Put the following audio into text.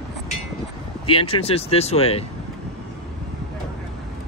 The entrance is this way.